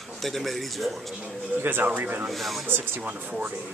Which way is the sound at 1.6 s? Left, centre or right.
Right.